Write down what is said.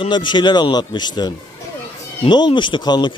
Bir şeyler anlatmıştın. Evet. Ne olmuştu Kanlı